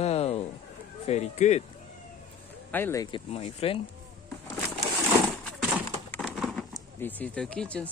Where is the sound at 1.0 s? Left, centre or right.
Left.